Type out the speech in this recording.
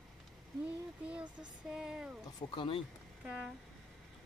Meu Deus do céu. Tá focando aí? Tá.